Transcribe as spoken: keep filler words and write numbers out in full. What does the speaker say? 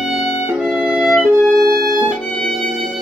(no speech)